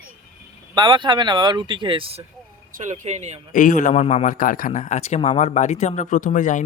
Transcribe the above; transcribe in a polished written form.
বাবা খাবে না, বাবা রুটি খেয়ে এসছে। চলো খেয়ে নিই আমরা। এই হলো আমার মামার কারখানা। আজকে মামার বাড়িতে আমরা প্রথমে যাইনি।